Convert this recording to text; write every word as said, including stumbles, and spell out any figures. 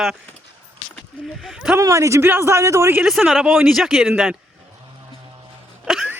Tamam anneciğim, biraz daha öne doğru gelirsen araba oynayacak yerinden.